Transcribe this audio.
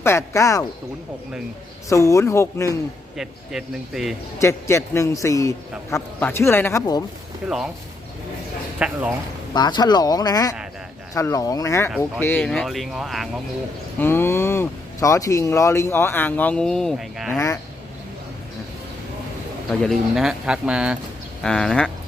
89 061 061 7714 7714 ครับ ครับป๋าชื่ออะไรนะครับผม ชื่อหลองชะหลอง ป๋าฉลองนะฮะ ได้ได้ได้ ฉลองนะฮะ โอเคนะฮะ รอลิงออ่างงองู ชอชิงรอลิงออ่างงองู ง่ายๆ นะฮะก็อย่าลืมนะฮะทักมานะฮะ